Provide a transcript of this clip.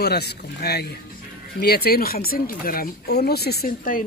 راسكم. هاهي 250 غرام، 1.69.